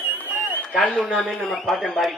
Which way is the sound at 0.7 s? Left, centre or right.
Centre.